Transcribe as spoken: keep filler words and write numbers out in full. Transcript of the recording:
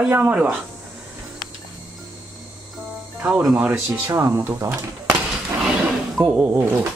イヤーもあるわ。タオルもあるし、シャワーもどうだ。おおおお。